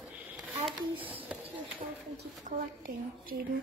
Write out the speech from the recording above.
Add these to your shelf and keep collecting, Jaden.